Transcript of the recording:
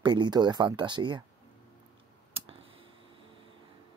Pelito de fantasía.